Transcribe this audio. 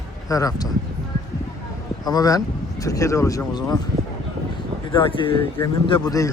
Her hafta. Ama ben Türkiye'de olacağım o zaman. Bir dahaki gemim de bu değil.